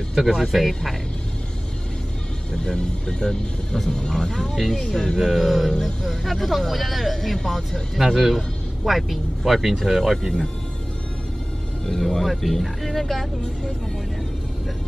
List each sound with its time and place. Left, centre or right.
0.1 s speech: centre
2.5 s speech: centre
4.6 s speech: centre
7.9 s speech: centre
11.8 s speech: centre